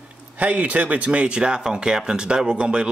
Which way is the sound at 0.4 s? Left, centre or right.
Right.